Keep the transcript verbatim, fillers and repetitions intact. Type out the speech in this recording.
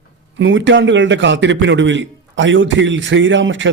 നൂറ്റാണ്ടുകളുടെ കാത്തിരിപ്പിനൊടുവിൽ അയോധ്യയിൽ ശ്രീരാമക്ഷേത്രം.